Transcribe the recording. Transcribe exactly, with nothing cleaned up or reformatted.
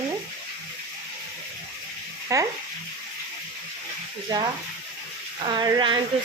হ্যাঁ, যা। আর রায়ন তো।